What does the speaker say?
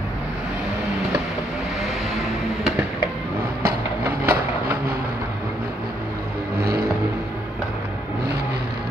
(no speech)